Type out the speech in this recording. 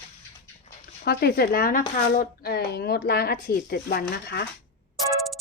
พอติดเสร็จแล้วนะคะ งดล้างอัดฉีด7 วันนะคะ